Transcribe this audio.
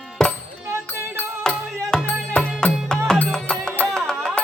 நொந்திடும் எந்தனை நாதும்.